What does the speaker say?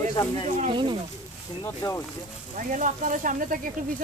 চিহ্ন দেওয়া হয়েছে। ভাই, গেল আপনারা সামনে থেকে একটু পিছনে।